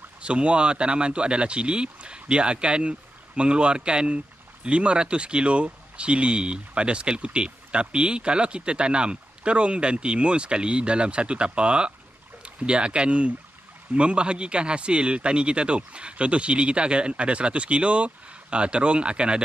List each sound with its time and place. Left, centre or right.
0.2 s speech: right